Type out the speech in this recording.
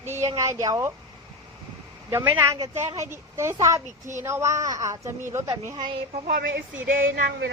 ดียังไงเดี๋ยวแม่นางจะแจ้งให้ได้ทราบอีกทีเนาะว่าอาจจะมีรถแบบนี้ให้พ่อพ่อแม่ FC ได้นั่งเวลา